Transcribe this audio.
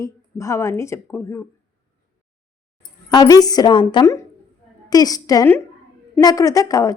భావాన్ని చెప్పుకుంటున్నాం. అవిశ్రాంతం తిష్టన్ నకృత కవచ.